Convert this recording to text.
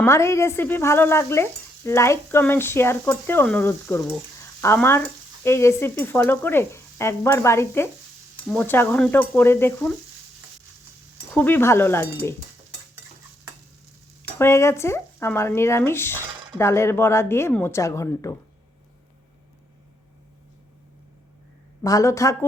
আমার এই রেসিপি ভালো লাগলে like, comment, share করতে অনুরোধ করব। আমার এই রেসিপি ফলো করে একবার বাড়িতে মোচা ঘন্ট করে দেখুন, খুবই ভালো লাগবে। হয়ে গেছে আমার নিরামিষ ডালের বড়া দিয়ে মোচা ঘন্ট। ভালো থাকুন।